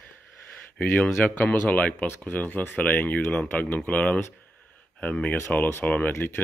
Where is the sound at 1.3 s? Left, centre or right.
Centre.